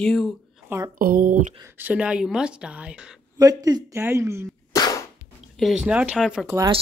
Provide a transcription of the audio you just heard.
You are old, so now you must die. What does die mean? It is now time for glass.